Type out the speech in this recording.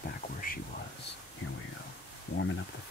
Back where she was. Here we go. Warming up the